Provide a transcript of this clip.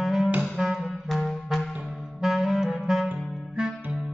(no speech)